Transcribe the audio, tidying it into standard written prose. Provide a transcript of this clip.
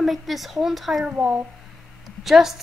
Make this whole entire wall just